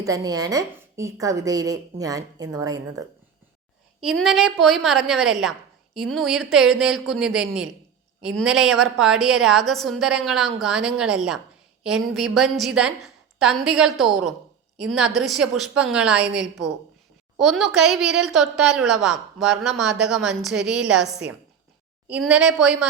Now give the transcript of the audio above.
തന്നെയാണ് ഈ കവിതയിലെ ഞാൻ എന്ന് പറയുന്നത്. ഇന്നലെ പോയി മറഞ്ഞവരെല്ലാം ഇന്നുയിർത്തെഴുന്നേൽക്കുന്നിതെന്നിൽ. ഇന്നലെ അവർ പാടിയ രാഗസുന്ദരങ്ങളാം ഗാനങ്ങളെല്ലാം എൻ വിഭഞ്ചിതൻ തന്തികൾ തോറും ഇന്ന് അദൃശ്യ പുഷ്പങ്ങളായി നിൽപ്പു. ഒന്നു കൈവിരൽ തൊട്ടാലുളവാം വർണ്ണമാതക മഞ്ജരീലാസ്യം. ഇന്നലെ പോയി.